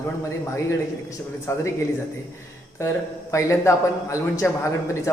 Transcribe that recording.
मालवणमध्ये माघी गणेश कशा प्रकारे साजरी केली जाते. तर पहिल्यांदा आपण मालवणच्या महागणपतीचा.